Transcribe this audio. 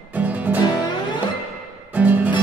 (no speech)